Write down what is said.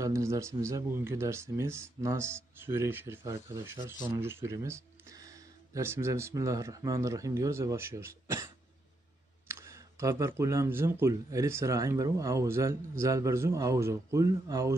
Geldiniz dersimize. Bugünkü dersimiz Nas Sure-i Şerife arkadaşlar. Sonuncu suremiz. Dersimize Bismillahirrahmanirrahim diyoruz ve başlıyoruz. Kaf ber kul lam cim kul. Elif sera ayn beru au zel zel berzu auzu. Kul.